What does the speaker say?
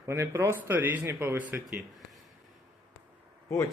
Вони просто різні по висоті. Потім.